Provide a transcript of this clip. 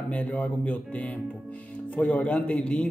Melhor o meu tempo. Foi orando em línguas.